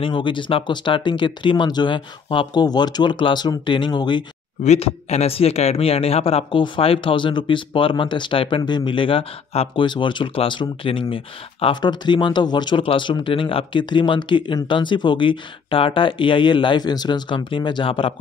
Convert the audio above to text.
होगी, जिसमें आपको स्टार्टिंग के 3 मंथ जो है वो आपको virtual classroom training होगी with NSE academy and यहाँ पर आपको 5000 rupees per month stipend भी मिलेगा आपको इस virtual classroom training में। After 3 month of virtual classroom training आपकी 3 मंथ की इंटर्नशिप होगी Tata AIA life insurance company में, जहाँ पर आपको।